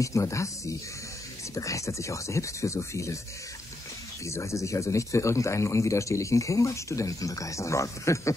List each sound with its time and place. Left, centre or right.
0.0 s speech: left
4.3 s speech: left